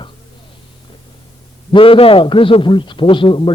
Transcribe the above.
내가 그래서 보수.